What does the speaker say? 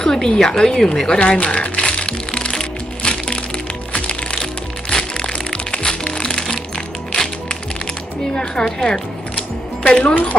คือดีอะแล้วอยู่ไหนก็ได้มา นี่นะคะแท็ก เป็นรุ่นข